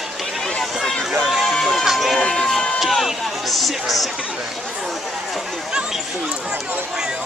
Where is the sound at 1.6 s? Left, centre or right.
Centre.